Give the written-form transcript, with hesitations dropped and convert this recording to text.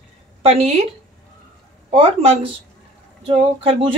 पनीर और मगज जो खरबूजे।